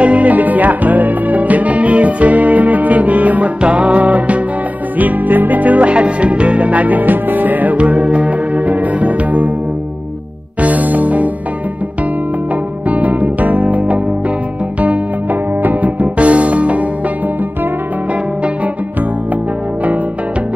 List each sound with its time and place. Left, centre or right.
0.0 s music: right
10.6 s music: right
12.8 s music: right
15.6 s music: right